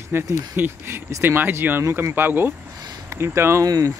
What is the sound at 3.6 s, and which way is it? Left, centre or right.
Speech, right.